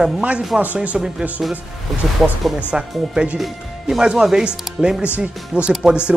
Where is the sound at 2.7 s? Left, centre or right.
Right.